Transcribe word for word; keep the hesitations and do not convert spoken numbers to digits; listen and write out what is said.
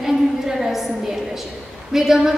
Ən hündür ərazisində yerləşir. Meydanlar.